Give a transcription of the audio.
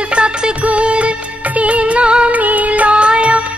सतगुर तीना मिलाया।